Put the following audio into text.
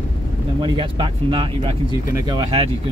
And then when he gets back from that, he reckons he's going to go ahead. He's going